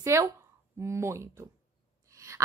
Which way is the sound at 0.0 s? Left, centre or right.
Right.